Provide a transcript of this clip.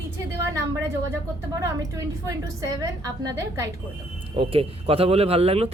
নিচে দেওয়া নাম্বারে যোগাযোগ করতে পারো, আমি 24x7 আপনাদের গাইড করে দেবো। ওকে, কথা বলে ভালো লাগলো।